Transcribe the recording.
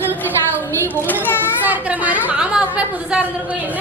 உங்களுக்கு புதுசா இருக்கிற மாதிரி மாமாவுக்குமே புதுசா இருந்திருக்கும். என்ன?